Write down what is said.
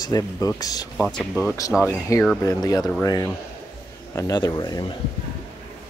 So they have books, lots of books, not in here, but in the other room, another room.